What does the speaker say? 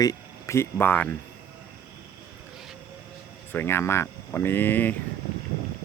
ภิบาล สวยงามมาก วันนี้